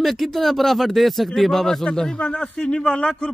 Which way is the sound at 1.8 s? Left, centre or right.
Centre.